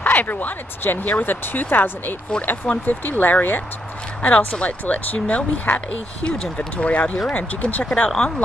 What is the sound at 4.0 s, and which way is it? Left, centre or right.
Speech, left.